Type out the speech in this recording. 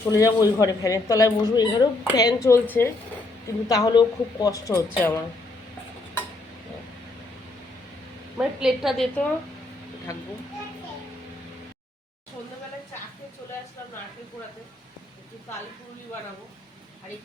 চলে যাবো ওই ঘরে, ফ্যানের তলায় বসবো। এই ঘরেও ফ্যান চলছে, কিন্তু তাহলেও খুব কষ্ট হচ্ছে আমার। মানে প্লেটটা দে তো, ঢাকবো। সন্ধ্যাবেলায় চা খেয়ে চলে আসলাম নারকেল কোড়াতে, একটু তাল কুড়ুলি বানাবো। আর এই